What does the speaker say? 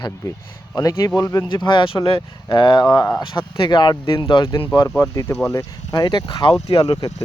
থাকবে। অনেকেই বলবেন যে ভাই আসলে 7 থেকে 8 দিন 10 দিন পর পর দিতে বলে। ভাই এটা খাউতি আলুর ক্ষেত্রে।